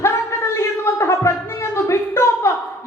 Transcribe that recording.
ಯುದ್ಧರಂಗದಲ್ಲಿ ಎನ್ನುವಂತಹ ಪ್ರಜ್ಞೆಯನ್ನು ಬಿಟ್ಟು ಒಬ್ಬ.